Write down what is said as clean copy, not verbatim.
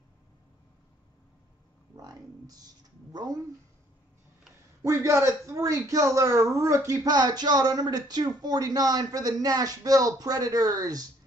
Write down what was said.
Ryan Strome. We've got a three-color rookie patch auto number to 249 for the Nashville Predators,